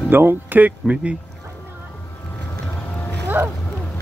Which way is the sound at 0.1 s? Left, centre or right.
Right.